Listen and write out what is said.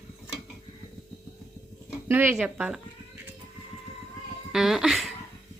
నువ్వే చెప్పాలా?